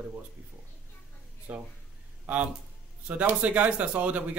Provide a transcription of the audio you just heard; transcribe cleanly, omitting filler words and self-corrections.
It was before. So that was it, guys. That's all that we got.